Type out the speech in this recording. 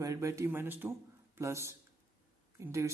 Divided by t minus 2 plus integration.